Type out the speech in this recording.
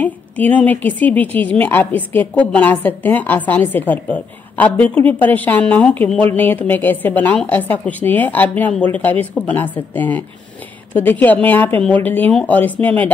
तीनों में किसी भी चीज़ में आप इस केक को बना सकते हैं आसानी से घर पर। आप बिल्कुल भी परेशान ना हो कि मोल्ड नहीं है तो मैं कैसे बनाऊं, ऐसा कुछ नहीं है, आप बिना मोल्ड का भी इसको बना सकते हैं। तो देखिए अब मैं यहाँ पे मोल्ड ली हूँ और इसमें मैं